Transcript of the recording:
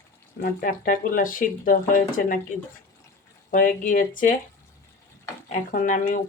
আমার ডাঁটাগুলো সিদ্ধ হয়েছে নাকি হয়ে গিয়েছে। এখন আমি।